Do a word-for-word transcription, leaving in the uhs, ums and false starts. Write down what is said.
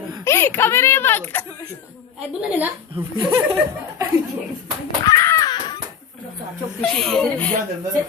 Kameraya bak. Ay, bunda ne lan? Çok sağ ol, çok teşekkür ederim. Rica ederim. Sen-